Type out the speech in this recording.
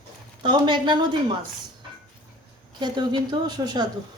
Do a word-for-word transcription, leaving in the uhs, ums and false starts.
তাও মেঘনা নদীর মাছ, খেতেও কিন্তু সুস্বাদু।